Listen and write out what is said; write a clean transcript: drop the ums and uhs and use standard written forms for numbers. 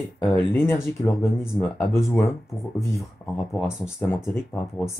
L'énergie que l'organisme a besoin pour vivre en rapport à son système entérique, par rapport au